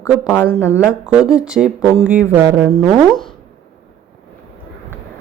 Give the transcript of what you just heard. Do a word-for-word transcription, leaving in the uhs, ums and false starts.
பால் நல்லா கொதித்து பொங்கி வரணும்.